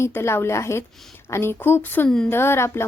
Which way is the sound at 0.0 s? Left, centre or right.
Left.